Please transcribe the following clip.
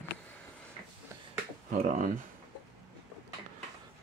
Hold on.